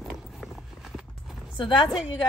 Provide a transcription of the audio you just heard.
So that's it, you guys.